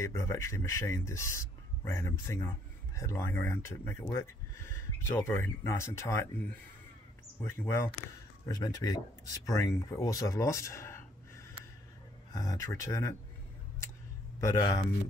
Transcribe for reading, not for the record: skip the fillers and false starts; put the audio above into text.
But I've actually machined this random thing I had lying around to make it work. It's all very nice and tight and working well. There's meant to be a spring, but also I've lost to return it. But